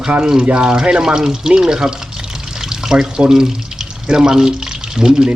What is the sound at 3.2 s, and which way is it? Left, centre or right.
Speech, centre.